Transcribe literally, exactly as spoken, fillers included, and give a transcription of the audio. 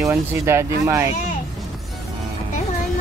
Iwan si Daddy Mike.